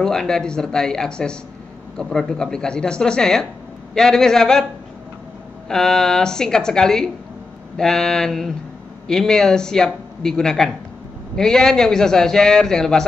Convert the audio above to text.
Anda disertai akses ke produk aplikasi dan seterusnya ya. Ya, demikian sahabat, singkat sekali dan email siap digunakan. Demikian yang bisa saya share. Jangan lupa.